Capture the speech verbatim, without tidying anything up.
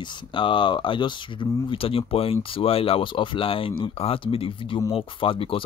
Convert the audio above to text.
Uh, I just removed the charging point while I was offline. I had to make the video more fast because.